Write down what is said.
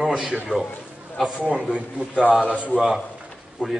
Conoscerlo a fondo in tutta la sua.